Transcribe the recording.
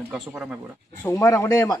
Gasuapara maibora? Songmarangode.